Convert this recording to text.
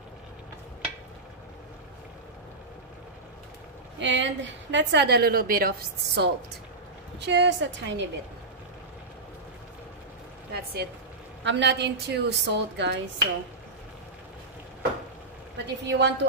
And let's add a little bit of salt. Just a tiny bit. That's it. I'm not into salt, guys, so. But if you want to